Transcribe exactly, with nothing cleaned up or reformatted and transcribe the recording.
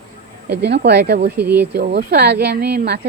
এর জন্য কড়াইটা বসিয়ে দিয়েছি। অবশ্য আগে আমি মাছের।